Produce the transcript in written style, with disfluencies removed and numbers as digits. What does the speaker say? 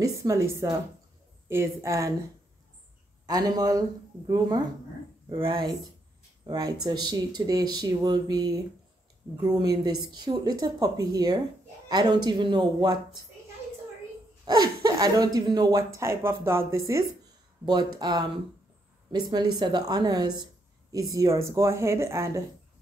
Miss Melissa is an animal groomer. Right. So today she will be grooming this cute little puppy here. I don't even know what Say hi, Tori. I don't even know what type of dog this is, but Miss Melissa, the honors is yours. Go ahead and